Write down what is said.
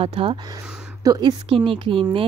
था। तो इस स्किनी क्रीम ने।